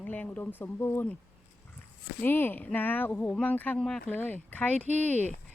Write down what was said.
แรงอุดมสมบูรณ์ นี่นะโอ้โหมั่งคั่งมากเลย ใครที่